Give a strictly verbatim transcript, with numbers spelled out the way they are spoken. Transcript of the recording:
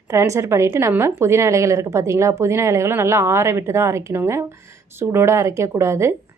Transfer பண்ணிவிட்டு நம்ம புதினா இலைகள் இருக்குது பார்த்தீங்களா, புதினா இலைகளும் நல்லா ஆற விட்டு தான் அரைக்கணுங்க, சூடோடு அரைக்கக்கூடாது.